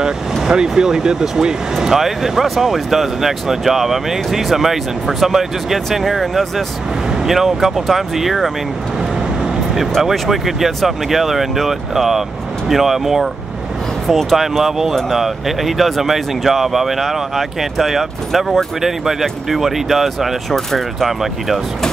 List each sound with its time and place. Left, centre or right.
0.0 s speech: centre
10.1 s speech: centre